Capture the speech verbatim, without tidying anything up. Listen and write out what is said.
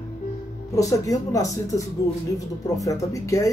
Prosseguindo na síntese do livro do profeta Miqueias,